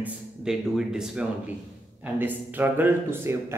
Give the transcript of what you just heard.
They do it this way only, and they struggle to save time.